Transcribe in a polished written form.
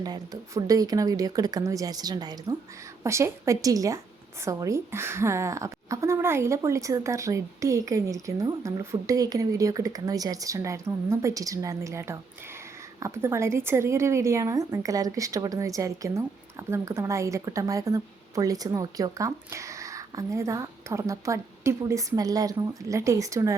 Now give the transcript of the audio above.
ഉണ്ടായിരുന്നു. ഫുഡ് കഴിക്കണ വീഡിയോ ഒക്കെ എടുക്കാമെന്ന് വിചാരിച്ചിട്ടുണ്ടായിരുന്നു, പക്ഷേ പറ്റിയില്ല, സോറി. അപ്പോൾ നമ്മുടെ അയില പൊള്ളിച്ചത് റെഡി ആയി കഴിഞ്ഞിരിക്കുന്നു. നമ്മൾ ഫുഡ് കഴിക്കുന്ന വീഡിയോ ഒക്കെ എടുക്കാമെന്ന് വിചാരിച്ചിട്ടുണ്ടായിരുന്നു, ഒന്നും പറ്റിയിട്ടുണ്ടായിരുന്നില്ല കേട്ടോ. അപ്പോൾ ഇത് വളരെ ചെറിയൊരു വീഡിയോ ആണ്, നിങ്ങൾക്ക് എല്ലാവർക്കും ഇഷ്ടപ്പെടുമെന്ന് വിചാരിക്കുന്നു. അപ്പോൾ നമുക്ക് നമ്മുടെ അയിലക്കുട്ടന്മാരൊക്കെ ഒന്ന് പൊള്ളിച്ച് നോക്കി നോക്കാം. അങ്ങനെ ഇതാ തുറന്നപ്പോൾ അടിപൊളി സ്മെല്ലായിരുന്നു, നല്ല ടേസ്റ്റും ഉണ്ടായിരുന്നു.